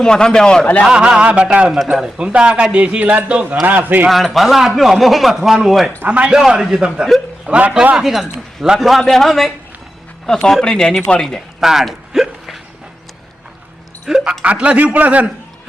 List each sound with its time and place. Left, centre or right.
0.0 s a man's voice: centre
0.9 s a man's voice: centre; by 4.1 s right
4.1 s a man's voice: centre
6.1 s speech: right
6.3 s a man's voice: centre
7.5 s speech: right
7.9 s a man's voice: centre
11.6 s a sound: centre
14.1 s a man's voice: centre
14.4 s speech: right